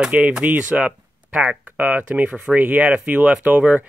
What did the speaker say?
Gave these pack to me for free. He had a few left over.